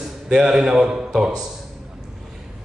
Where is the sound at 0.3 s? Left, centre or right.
Centre.